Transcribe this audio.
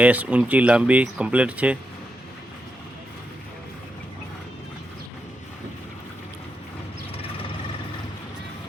ભેંસ ઊંચી લાંબી કમ્પ્લીટ છે.